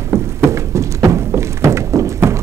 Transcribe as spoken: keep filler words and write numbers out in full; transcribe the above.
(no speech)